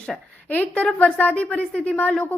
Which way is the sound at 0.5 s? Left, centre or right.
Left.